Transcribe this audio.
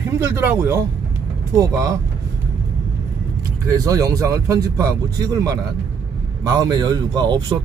힘들더라고요, 투어가. 그래서 영상을 편집하고 찍을 만한 마음의 여유가 없었.